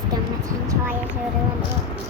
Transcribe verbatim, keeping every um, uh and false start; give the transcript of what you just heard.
আমরা সবাই।